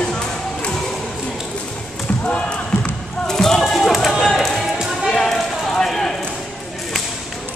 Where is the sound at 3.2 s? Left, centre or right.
Centre.